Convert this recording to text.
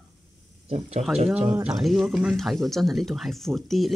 係啊，嗱，你如果咁樣睇，佢真係呢度係闊啲。